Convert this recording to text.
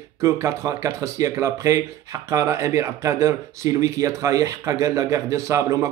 Que 4 siècles après. حقا راه أمير عبد القادر c'est lui qui a trahi. حقا قال la guerre des sables. هما.